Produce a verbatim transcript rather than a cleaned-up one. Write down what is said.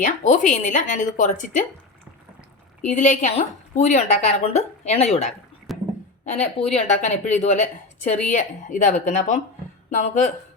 Of ചെയ്യുന്നില്ല, ഞാനിത് കുറച്ചിട്ട് ഇതിലേക്ക് അങ്ങ് പൂരി ഉണ്ടാക്കാനെ കൊണ്ട് എണ്ണ ചൂടാക്കും. ഞാൻ പൂരി ഉണ്ടാക്കാൻ എപ്പോഴും ഇതുപോലെ ചെറിയ ഇതാണ് വെക്കുന്നത്. അപ്പം നമുക്ക്.